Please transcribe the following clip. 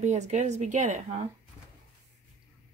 Be as good as we get it, huh?